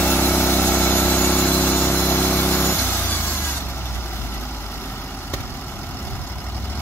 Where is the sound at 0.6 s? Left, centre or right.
Left.